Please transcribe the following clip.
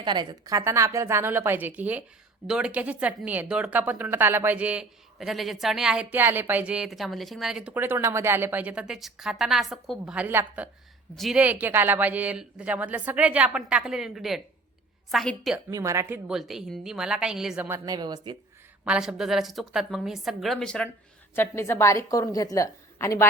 करायचं. खाताना आपल्याला जाणवलं पाहिजे की हे दोडक्याची चटणी आहे. दोडका पण तोंडात आला पाहिजे, त्याच्यातले जे चणे आहेत ते आले पाहिजे, त्याच्यामधले शेंगदाण्याचे तुकडे तोंडामध्ये आले पाहिजे. तर ते खाताना असं खूप भारी लागतं. जिरे एक एक आला पाहिजे, त्याच्यामधले सगळे जे आपण टाकलेले इन्ग्रेडियंट, साहित्य. मी मराठीत बोलते, हिंदी मला काय इंग्लिश जमत नाही व्यवस्थित, मला शब्द जरासे चुकतात. मग मी हे सगळं मिश्रण चटणीचं बारीक करून घेतलं आणि.